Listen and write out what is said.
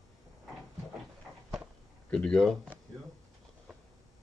Good to go? Yeah.